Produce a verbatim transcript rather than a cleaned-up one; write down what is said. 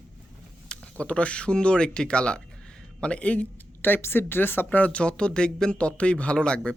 কতটা সুন্দর একটি কালার। মানে এই টাইপসের ড্রেস আপনারা যত দেখবেন ততই ভালো লাগবে।